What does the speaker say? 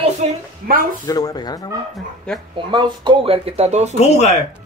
Tenemos un mouse. Yo le voy a pegar a la weá. ¿Ya? Un mouse Cougar que está todo sucio. Cougar.